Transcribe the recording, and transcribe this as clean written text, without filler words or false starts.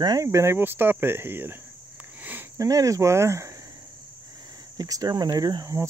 I ain't been able to stop that head. And that is why Xterminator wants